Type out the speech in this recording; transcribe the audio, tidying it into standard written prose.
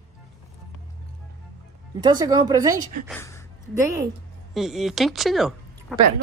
Então você ganhou um presente? Ganhei. E quem que te deu? Pera.